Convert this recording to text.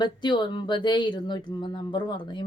89 200, number മറന്നു.